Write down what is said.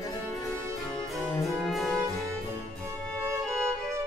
(no speech)